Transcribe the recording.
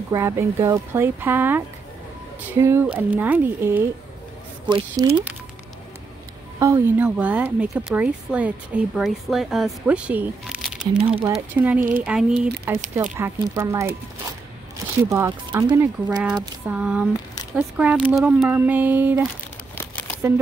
Grab and go play pack, $2.98. Squishy. Oh, you know what? Make a bracelet. A bracelet, squishy. You know what? $2.98. I'm still packing for my shoebox. I'm gonna grab some. Let's grab Little Mermaid.